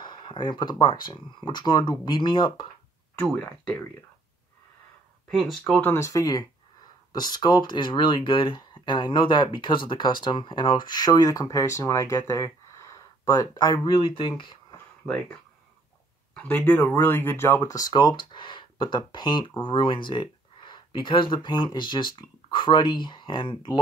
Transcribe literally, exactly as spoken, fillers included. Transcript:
I didn't put the box in. What you gonna do? Beat me up? Do it, I dare you. Paint and sculpt on this figure. The sculpt is really good, and I know that because of the custom, and I'll show you the comparison when I get there. But I really think, like, they did a really good job with the sculpt, but the paint ruins it. Because the paint is just cruddy and